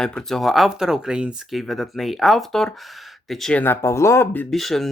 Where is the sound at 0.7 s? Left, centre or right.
Centre.